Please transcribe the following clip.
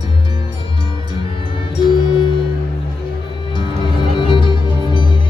(no speech)